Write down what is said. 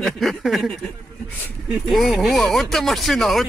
Ого, от та машина, от.